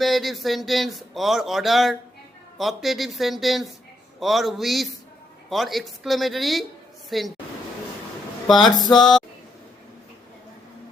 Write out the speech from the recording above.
Imperative sentence or order, optative sentence or wish or exclamatory sentence. Parts of.